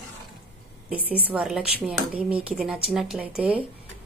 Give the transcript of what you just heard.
This is Varalakshmi అండి. మీకు ఇది నచ్చినట్లయితే.